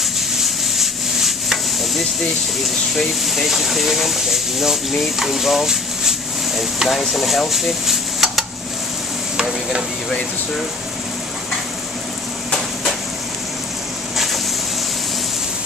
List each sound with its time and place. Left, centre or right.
0.7 s rub: centre
3.3 s speech: centre
9.4 s speech: centre
14.1 s a sound: centre